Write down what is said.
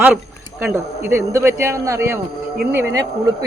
മാറും. കണ്ടോ, ഇത് എന്ത് പറ്റിയാണെന്ന് അറിയാമോ? ഇന്ന് ഇവനെ കുളിപ്പിച്ച്.